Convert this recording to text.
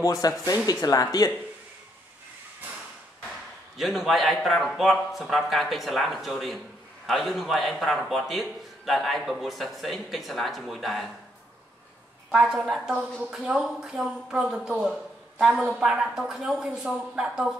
បួលសិស្សផ្សេងគេចសាលាទៀត។ យើងនឹងវាយឯង5រំពាត់សម្រាប់ការគេចសាលាមិនចូលរៀន ហើយយើងនឹងវាយឯង5រំពាត់ទៀតដែលឯងបបួលសិស្សផ្សេងគេចសាលាជាមួយដែរ។ ប៉ាចង់ដាក់ទោសរូបខ្ញុំ ខ្ញុំព្រមទទួល តែមុននឹងប៉ាដាក់ទោសខ្ញុំ ខ្ញុំសូមដាក់ទោស។